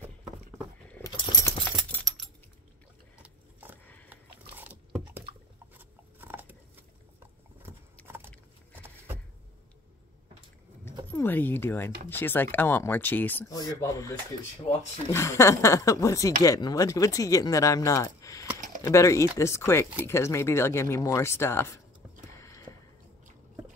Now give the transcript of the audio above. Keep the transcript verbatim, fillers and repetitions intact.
What are you doing? She's like, I want more cheese. Oh, give Bob a biscuit. She walks through. What's he getting? What, what's he getting that I'm not? I better eat this quick because maybe they'll give me more stuff.